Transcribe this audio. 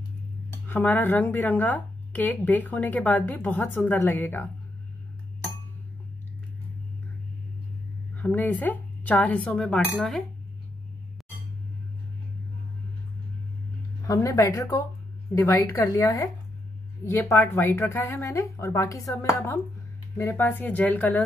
हमारा रंग बिरंगा केक बेक होने के बाद भी बहुत सुंदर लगेगा। हमने इसे 4 हिस्सों में बांटना है। हमने बैटर को डिवाइड कर लिया है। ये पार्ट वाइट रखा है मैंने और बाकी सब में अब हम, मेरे पास ये जेल कलर।